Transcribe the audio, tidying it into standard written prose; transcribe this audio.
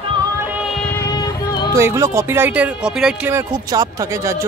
তো এগুলো কপিরাইট ক্লেমের খুব চাপ থাকে, যার জন্য।